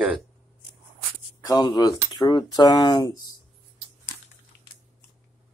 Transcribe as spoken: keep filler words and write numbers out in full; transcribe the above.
It comes with croutons.